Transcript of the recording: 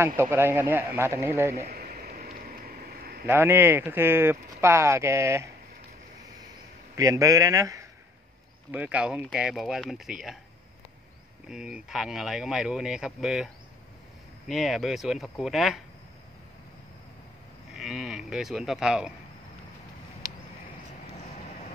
นั่งตกอะไรกันเนี่ยมาทางนี้เลยเนี่ย แล้วนี่ก็คือป้าแก เปลี่ยนเบอร์แล้วนะ เบอร์เก่าของแกบอกว่ามันเสีย มันพังอะไรก็ไม่รู้นี่ครับ เบอร์ เนี่ยเบอร์สวนผักกูดนะ เบอร์สวนปะเภา